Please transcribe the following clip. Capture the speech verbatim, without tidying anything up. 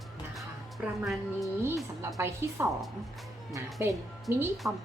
นะคะ ประมาณนี้สำหรับใบที่ สอง นะเป็นมินิปอม.